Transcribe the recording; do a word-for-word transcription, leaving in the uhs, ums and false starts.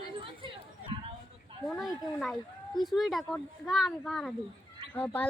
মনে হয় কেউ নাই, তুই চুরিটা কর গা, আমি পাহারা দিই। হ।